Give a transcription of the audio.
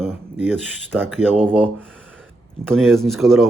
Jest tak jałowo. To nie jest nic kolorowo.